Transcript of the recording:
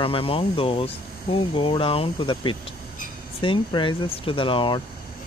From among those who go down to the pit. Sing praises to the Lord.